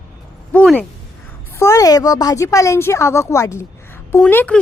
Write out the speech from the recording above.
पुणे. फळे व भाजीपाल्यांची आवक वाढली. पुणे.